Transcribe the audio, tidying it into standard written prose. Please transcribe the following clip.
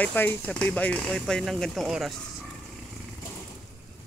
Wifi, sa free wifi ng ganitong oras.